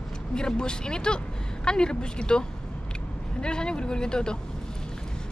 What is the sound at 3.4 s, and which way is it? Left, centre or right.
Speech, left.